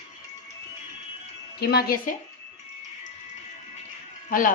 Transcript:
ધીમા ગેસે હલાવ.